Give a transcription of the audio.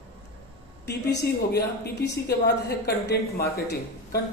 PPC हो गया। PPC के बाद है कंटेंट मार्केटिंग।